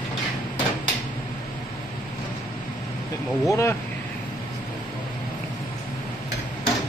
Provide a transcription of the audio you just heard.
Bit more water.